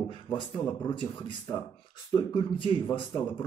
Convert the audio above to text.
восстало против Христа, столько людей восстало.